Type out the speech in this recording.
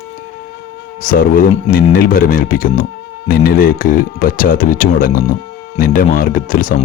സർവ്വതും നിന്നിൽ ഭരമേൽപ്പിക്കുന്നു. നിന്നിലേക്ക് പശ്ചാത്തപിച്ചു മടങ്ങുന്നു. നിന്റെ മാർഗത്തിൽ.